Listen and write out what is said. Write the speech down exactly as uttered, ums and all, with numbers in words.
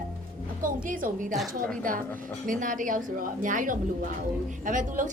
အကုန်ပြည့်စုံပြီးသားချောပြီးသားမင်းသားတယောက်ဆိုတော့အများကြီးတော့မလိုပါဘူး။ဒါပေမဲ့ သူလုပ်